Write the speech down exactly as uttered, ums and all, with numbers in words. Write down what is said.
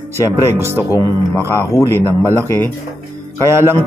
Siyempre gusto kong makahuli ng malaki. Kaya lang.